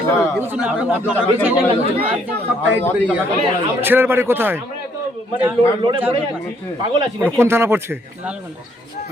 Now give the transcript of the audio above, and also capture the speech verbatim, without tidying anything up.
বুঝুন আপনার আপনারা চাইলে বুঝুন আর দেবো না। ছেলের বাড়ি কোথায়? ওটা কোন থানা পড়ছে? লালগোলা।